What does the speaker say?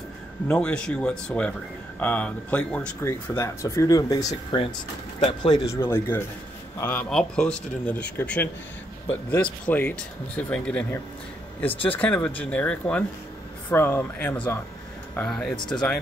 No issue whatsoever. The plate works great for that. So if you're doing basic prints, that plate is really good. I'll post it in the description, but this plate, let me see if I can get in here, is just kind of a generic one from Amazon. It's designed